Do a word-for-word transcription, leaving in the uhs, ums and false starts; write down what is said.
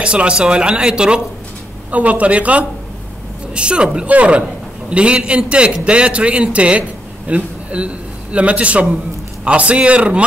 يحصل على السوائل عن اي طرق؟ أول طريقه الشرب، ال oral، اللي هي ال intake، dietary intake، لما تشرب عصير.